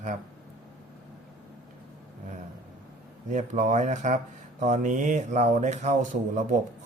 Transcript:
ครับ เรียบร้อยนะครับ ตอนนี้เราได้เข้าสู่ระบบ